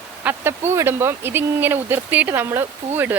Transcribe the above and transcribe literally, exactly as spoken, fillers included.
അത്തപ്പൂ ഇടുമ്പം ഇതിങ്ങനെ ഉതിർത്തിയിട്ട് നമ്മൾ പൂവിടുക.